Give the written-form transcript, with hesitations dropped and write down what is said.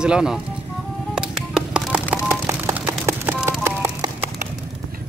Silono.